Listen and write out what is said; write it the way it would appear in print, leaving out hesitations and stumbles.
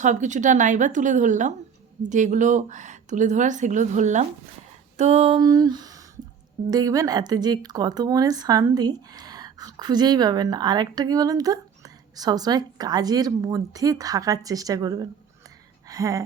সব কিছুটা নাই বা তুলে ধরলাম, যেগুলো তুলে ধরার সেগুলো ধরলাম। তো দেখবেন এতে যে কত মনে শান্তি খুঁজেই পাবেন না। আর একটা কী বলুন তো, সবসময় কাজের মধ্যে থাকার চেষ্টা করবেন। হ্যাঁ।